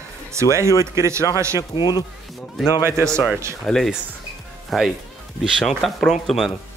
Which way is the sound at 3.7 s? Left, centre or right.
Centre.